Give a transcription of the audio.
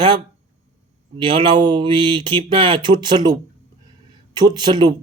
ครับ เดี๋ยวเรามีคลิปหน้าชุดสรุป